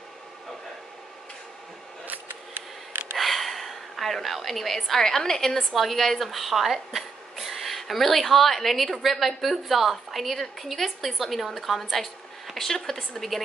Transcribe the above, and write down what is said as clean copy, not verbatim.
Okay. I don't know. Anyways, all right, I'm gonna end this vlog, you guys. I'm hot. I'm really hot and I need to rip my boobs off. Can you guys please let me know in the comments? I should have put this at the beginning.